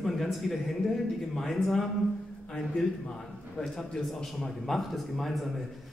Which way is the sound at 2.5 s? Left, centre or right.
Centre.